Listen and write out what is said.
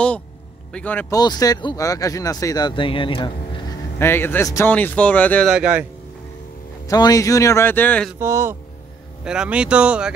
We're gonna post it. Ooh, I should not say that thing anyhow. Hey, it's Tony's fault right there, that guy. Tony Jr. right there, his fault. Erasmito, I